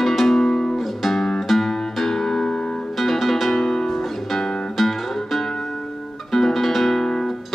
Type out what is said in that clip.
(no speech)